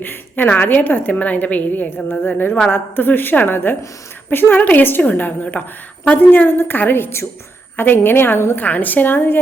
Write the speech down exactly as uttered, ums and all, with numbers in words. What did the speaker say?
ഞാൻ ആദ്യമായിട്ട് സത്യം പറഞ്ഞാൽ അതിന്റെ പേര് കേൾക്കുന്നത് തന്നെ. ഒരു വളർത്തു ഫിഷാണത്. പക്ഷെ നല്ല ടേസ്റ്റൊക്കെ ഉണ്ടായിരുന്നു കേട്ടോ. അപ്പം അത് ഞാനൊന്ന് കറി വെച്ചു. അതെങ്ങനെയാണെന്നൊന്ന് കാണിച്ചു തരാമെന്ന്.